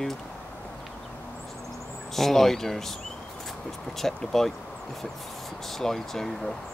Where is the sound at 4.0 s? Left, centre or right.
Centre.